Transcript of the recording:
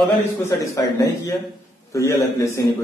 अगर इसको सेटिस्फाइड नहीं किया तो ये लैप्लेसियन।